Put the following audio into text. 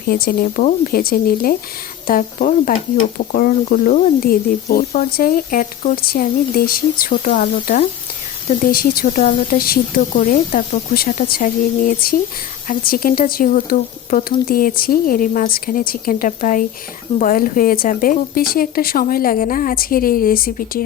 ভেজে নেব। ভেজে নিলে তারপর বাকি উপকরণগুলো দিয়ে দেব। এই পর্যায়ে অ্যাড করছি আমি দেশি ছোট আলুটা। তো দেশি ছোট আলুটা সিদ্ধ করে তারপর খোসাটা ছাড়িয়ে নিয়েছি। আর চিকেনটা যেহেতু প্রথম দিয়েছি, এরই মাঝখানে চিকেনটা প্রায় বয়েল হয়ে যাবে। খুব বেশি একটা সময় লাগে না আজকের এই রেসিপিটি।